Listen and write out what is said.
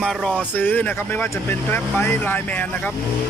มารอซื้อนะครับ ไม่ว่าจะเป็น Grab Bike LINE MAN นะครับ